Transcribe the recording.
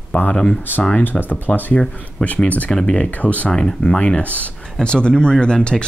bottom sign, so that's the plus here, which means it's going to be a cosine minus. And so the numerator then takes